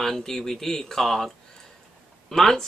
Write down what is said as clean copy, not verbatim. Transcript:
On DVD called Monster.